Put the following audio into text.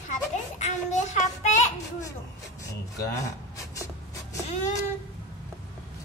Habis ambil HP dulu. Enggak.